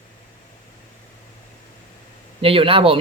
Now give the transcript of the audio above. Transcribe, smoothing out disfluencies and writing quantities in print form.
ยังอยู่หน้าผม